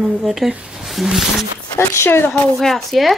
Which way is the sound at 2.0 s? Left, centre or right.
Left.